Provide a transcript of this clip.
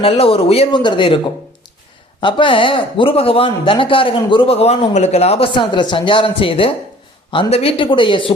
நல்ல ஒரு உயர்வுங்கிறது இருக்கும். அப்போ குரு பகவான், தனக்காரகன் குரு பகவான் உங்களுக்கு லாபஸ்தானத்தில் சஞ்சாரம் செய்து அந்த வீட்டுக்குடைய